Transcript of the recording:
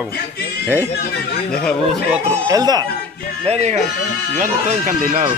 ¿Eh? Deja busco otro. Elda, ven, hija. Yo ando todo encandilado.